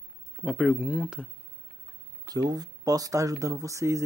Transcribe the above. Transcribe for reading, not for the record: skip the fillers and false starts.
Uma pergunta que eu posso estar ajudando vocês.